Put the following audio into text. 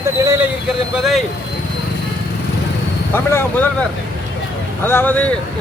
நிலையில இருக்கிறது என்பதை தமிழக முதல்வர், அதாவது